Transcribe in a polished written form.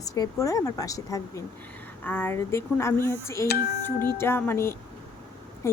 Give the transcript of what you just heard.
Subscribe করে আমার পাশে থাকবেন। আর দেখুন, আমি হচ্ছে এই চুড়িটা মানে।